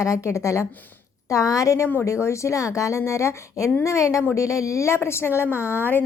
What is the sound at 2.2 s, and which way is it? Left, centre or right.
A woman's voice, left.